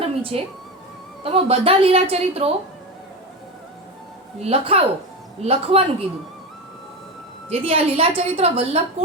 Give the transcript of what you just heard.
છે, તમે બધા લીલા ચરિત્રો લખાવો, લખવાનું કીધું, જેથી આ લીલા ચરિત્ર વલ્લભ.